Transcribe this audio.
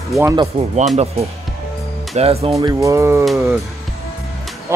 Wonderful, wonderful. That's the only word.